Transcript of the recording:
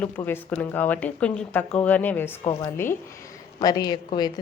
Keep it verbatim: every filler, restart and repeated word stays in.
ఉప్పు వేసుకున్నాం కాబట్టి కొంచెం తక్కువగానే వేసుకోవాలి, మరి ఎక్కువైతే.